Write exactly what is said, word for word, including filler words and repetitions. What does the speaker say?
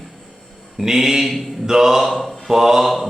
നി ദ പ.